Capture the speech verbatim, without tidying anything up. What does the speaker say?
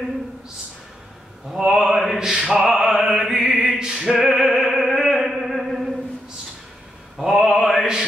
I shall be chaste. I